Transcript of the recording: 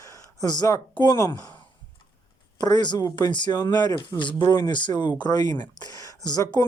Законом призову пенсіонерів в Збройні Сили України. Закон.